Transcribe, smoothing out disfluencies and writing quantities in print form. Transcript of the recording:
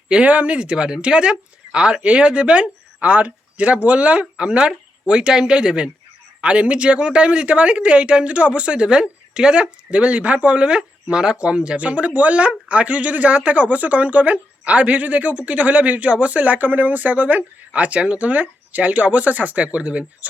এইভাবে আপনি দিতে পারেন, ঠিক আছে। আর এইভাবে দেবেন, আর যেটা বললাম আপনার ওই টাইমটাই দেবেন, আর এমনি যে কোনো টাইমে দিতে পারেন, কিন্তু এই টাইম দুটো অবশ্যই দেবেন, ঠিক আছে। দেখবেন লিভার প্রবলেমে মারা কম যাবে। সম্পূর্ণ বললাম। আর কিছু যদি জানার থাকে অবশ্যই কমেন্ট করবেন। আর ভিডিও দেখে উপকৃত হলে ভিডিওটি অবশ্যই লাইক, কমেন্ট এবং শেয়ার করবেন। আর চ্যানেল নতুন হলে চ্যানেলটি অবশ্যই সাবস্ক্রাইব করে দেবেন।